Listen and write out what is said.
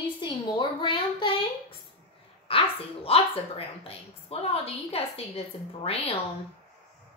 You see more brown things? I see lots of brown things. What all do you guys see that's brown?